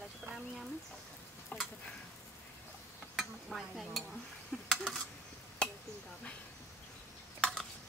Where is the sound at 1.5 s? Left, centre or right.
Left.